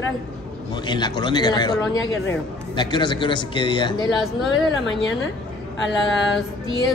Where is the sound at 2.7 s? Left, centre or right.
Centre.